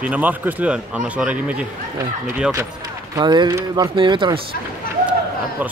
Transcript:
Fína markvörslu en annars var ekki mikið jákvætt. Hvað er markmiðið vetrarins? Það er bara.